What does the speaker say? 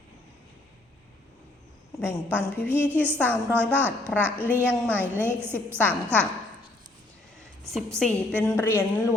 แบ่งปันพี่ๆที่ 300 บาทพระเลี่ยงหมายเลข 13 ค่ะ 14 เป็นเหรียญหลวง